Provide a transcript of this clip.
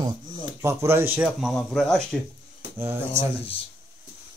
Bak burayı şey yapma ama burayı aç ki içeri.